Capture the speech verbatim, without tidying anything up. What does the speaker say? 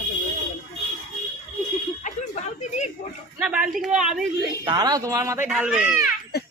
না, বালতিগুলো আবির। দাঁড়াও, তোমার মাথায় ঢালবে।